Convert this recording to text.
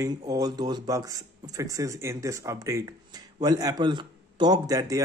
All those bugs fixes in this update. Well, Apple talked that they